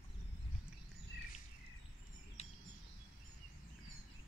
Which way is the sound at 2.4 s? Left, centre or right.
Centre.